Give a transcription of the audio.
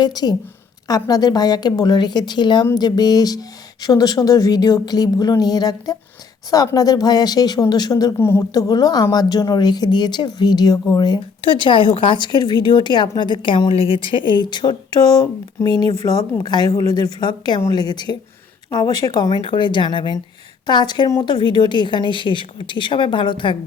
আপনাদের ভাইয়াকে বলে রেখেছিলাম যে বেশ সুন্দর সুন্দর ভিডিও ক্লিপগুলো নিয়ে রাখতে। সো আপনাদের ভাইয়া সেই সুন্দর সুন্দর মুহূর্তগুলো আমার জন্য রেখে দিয়েছে ভিডিও করে। তো যাই হোক, আজকের ভিডিওটি আপনাদের কেমন লেগেছে, এই ছোট্ট মিনি ভ্লগ, গায়ে হলুদের ভ্লগ কেমন লেগেছে অবশ্যই কমেন্ট করে জানাবেন। তো আজকের মতো ভিডিওটি এখানেই শেষ করছি। সবাই ভালো থাকবেন।